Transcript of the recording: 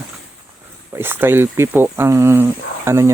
Pa-style P po ang ano niya.